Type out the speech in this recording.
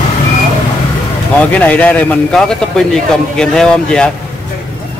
Ngoài cái này ra thì mình có cái topping gì kèm theo không chị ạ?